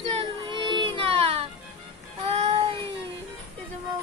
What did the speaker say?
Sardina! Ai, que se me.